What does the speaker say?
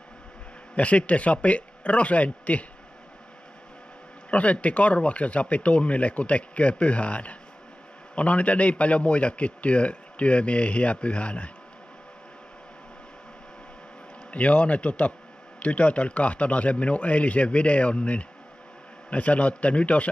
Ja sitten sapi prosentti korvauksen sapi tunnille, kun tekee pyhänä. Onhan niitä niin paljon muitakin työmiehiä pyhänä. Joo, ne tytöt oli kahtona sen minun eilisen videon, niin ne sanoi, että nyt jos